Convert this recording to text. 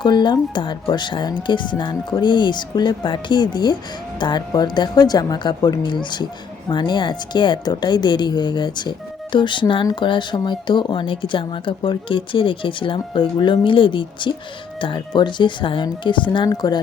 করলাম, তারপর সায়নকে স্নান করিয়ে স্কুলে পাঠিয়ে দিয়ে তারপর দেখো জামা কাপড় মিলছি। মানে আজকে এতটাই দেরি হয়ে গেছে। তো স্নান করার সময় তো অনেক জামা কাপড় কেচে রেখেছিলাম, ওইগুলো মিলে দিচ্ছি। তারপর যে সায়নকে স্নান করা।